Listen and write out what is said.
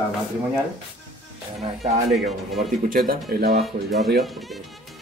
Matrimonial. Bueno, está Ale, que vamos a compartir cucheta, él abajo y yo arriba, porque